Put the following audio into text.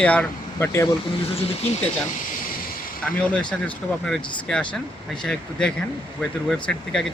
Chair বা table কোনো কিছু যদি কিনতে চান, আমি অলওয়েজ সাজেস্ট করবো আপনারা জিসকে আসেন, এসে একটু দেখেন, ওদের ওয়েবসাইট থেকে আগে।